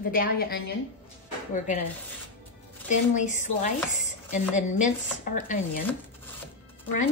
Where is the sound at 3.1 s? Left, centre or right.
Centre.